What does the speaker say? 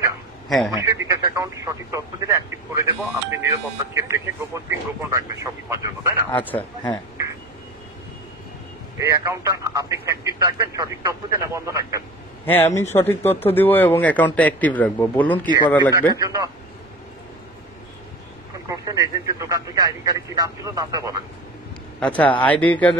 হ্যাঁ হ্যাঁ। অবশ্যই বিকাশ অ্যাকাউন্ট সঠিক তথ্য দিলে অ্যাক্টিভ করে দেবো। আপনি নিরাপত্তা চেক রেখে গোপন পিন গোপন রাখবেন সবসময়ের জন্য, তাই না? আচ্ছা, হ্যাঁ। এই অ্যাকাউন্টটা আপনি অ্যাক্টিভ রাখবেন সঠিক তথ্য দিয়ে, না বন্ধ রাখবেন? হ্যাঁ, আমি সঠিক তথ্য দিব এবং অ্যাকাউন্টটা অ্যাক্টিভ রাখবো। বলুন কি করা লাগবে? জন্য করছেন এজেন্টের দোকান থেকে আইডি কার্ডে কি নাম ছিল, নামটা বলেন। আচ্ছা, আইডি কার্ড।